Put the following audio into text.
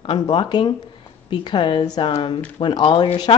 Unblocking, because when all your